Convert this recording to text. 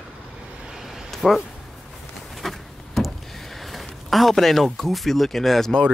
Fuck. I hope it ain't no goofy looking ass motor.